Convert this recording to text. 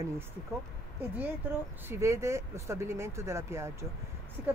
E dietro si vede lo stabilimento della Piaggio. Si